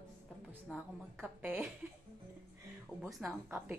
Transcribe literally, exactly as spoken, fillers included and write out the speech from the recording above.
Tapos na ako magkape. Ubos na ang kape.